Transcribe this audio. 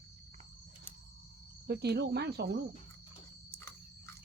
เหลือกี่ลูกมั่งสองลูก